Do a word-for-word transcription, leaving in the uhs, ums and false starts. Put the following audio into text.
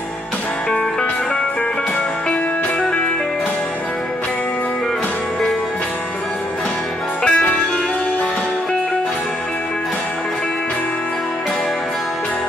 (no speech)